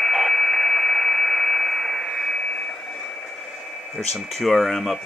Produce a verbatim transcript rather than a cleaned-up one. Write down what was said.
There's some Q R M up